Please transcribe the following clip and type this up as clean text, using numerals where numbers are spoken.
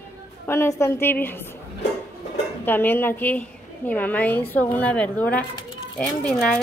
Bueno, están tibias. También aquí mi mamá hizo una verdura en vinagre.